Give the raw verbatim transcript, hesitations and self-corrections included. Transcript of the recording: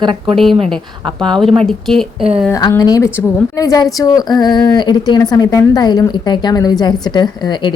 Record ചെയ്യും വേണ്ടേ? അപ്പോൾ ആ ഒരു മടിക്ക് അങ്ങനെ വെച്ച് പോകും. പിന്നെ വിചാരിച്ചു എഡിറ്റ് ചെയ്യുന്ന സമയത്ത് എന്തായാലും ഇട്ടേക്കാം എന്ന് വിചാരിച്ചിട്ട് എഡിറ്റ്.